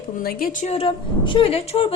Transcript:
Yapımına geçiyorum. Şöyle çorba